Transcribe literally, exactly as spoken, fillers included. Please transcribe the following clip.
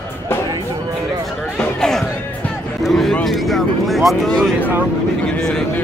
Walking through this, huh?